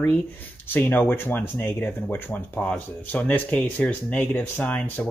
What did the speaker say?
So you know which one's negative and which one's positive. So in this case, here's the negative sign. So we're